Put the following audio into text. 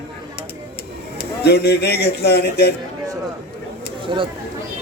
जो निर्णय घेतला आणि त्या.